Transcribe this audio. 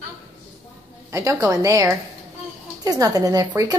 I don't go in there. There's nothing in there for you. Come.